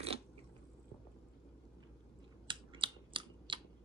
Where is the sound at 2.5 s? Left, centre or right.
Centre.